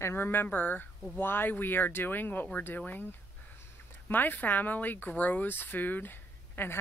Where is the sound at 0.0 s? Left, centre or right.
Left.